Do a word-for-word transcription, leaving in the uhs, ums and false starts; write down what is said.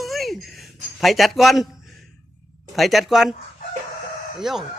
ไผจัดก่อนไผจัดก่อน ย่อง